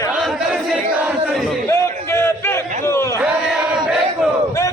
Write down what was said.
ಬೇಕೇ ಬೇಕು.